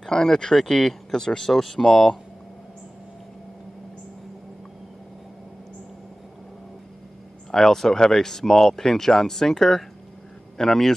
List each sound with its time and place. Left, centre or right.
0.0 s speech: centre
7.5 s speech: centre